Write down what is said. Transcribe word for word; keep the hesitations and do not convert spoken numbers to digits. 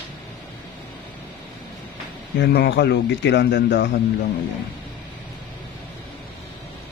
Yan mga kalugit, kailangan dandahan lang. Ayan.